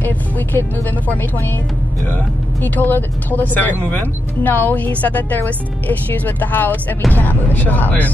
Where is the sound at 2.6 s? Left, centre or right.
Left.